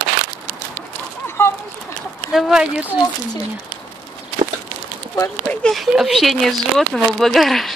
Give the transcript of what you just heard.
Давай, держи за меня. Общение с животным облагораживает.